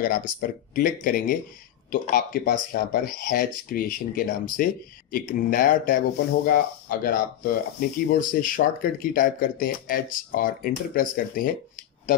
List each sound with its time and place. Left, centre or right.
0.0 s speech: left